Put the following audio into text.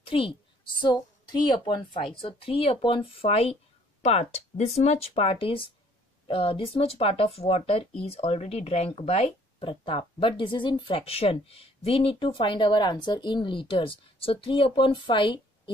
3. So 3 upon 5. So 3 upon 5 part, this much part is, this much part of water is already drank by Pratap. But this is in fraction. We need to find our answer in liters. So 3 upon 5.